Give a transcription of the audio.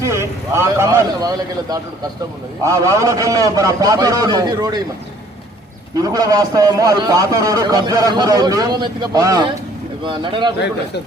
ఆ కమాన్ వాగులకెళ్ళి దాటుడు కష్టం ఉన్నది. ఆ వాగులకెళ్ళే మరి ఆ పాత రోడ్డు రోడ్ వేయమని. ఇది కూడా వాస్తవము. అది పాత రోడ్డు కబ్జాలకు గురైంది. నడరాకుండా.